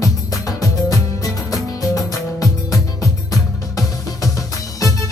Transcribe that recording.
(no speech)